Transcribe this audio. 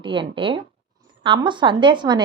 అంటే అమ్మ సందేశం అనేది.